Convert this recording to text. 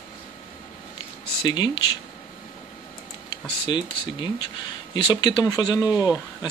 Seguinte. Aceito, seguinte. Isso é porque estamos fazendo a